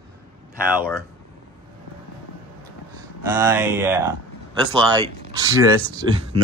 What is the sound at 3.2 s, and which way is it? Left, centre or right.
Speech, centre.